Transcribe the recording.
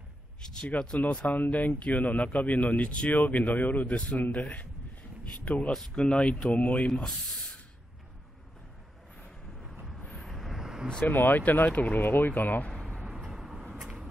7月の3連休の中日の日曜日の夜ですんで、人が少ないと思います。店も開いてないところが多いかな。